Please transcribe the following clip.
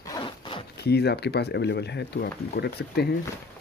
Keys आपके पास available है तो आप उनको रख सकते हैं।